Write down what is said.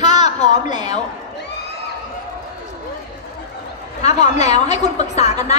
ถ้าพร้อมแล้วให้คุณปรึกษากันได้